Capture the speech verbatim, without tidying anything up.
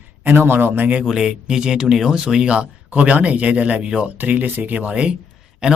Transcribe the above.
အဲနောက်မှာတော့မန်ကဲကိုလည်းမြေချင်းတူနေတော့ဇိုကြီးကခေါ်ပြားနဲ့ရိုက်တက်လိုက်ပြီးတော့သတိလစ်စေခဲ့ပါတယ်။